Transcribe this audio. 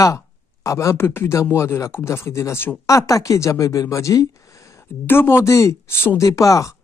À un peu plus d'un mois de la Coupe d'Afrique des Nations, attaqué Djamel Belmadi, demandé son départ.